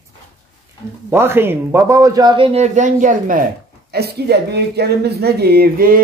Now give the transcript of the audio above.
Bakın baba ocağı nereden gelme? Eskide büyüklerimiz ne deyirdi?